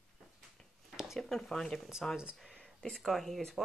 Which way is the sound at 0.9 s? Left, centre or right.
Centre.